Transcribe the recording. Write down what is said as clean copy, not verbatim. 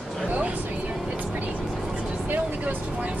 Go. It's pretty. It only goes to one.